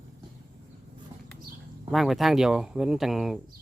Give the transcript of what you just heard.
วางไปทางเดียวเว้นจัง